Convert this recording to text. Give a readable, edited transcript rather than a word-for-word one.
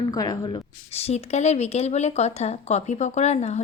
করা হলো। শীতকালের বিকেল বলে কথা, কফি পকোড়া না।